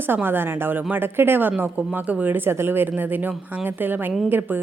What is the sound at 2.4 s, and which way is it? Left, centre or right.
A woman's voice, right.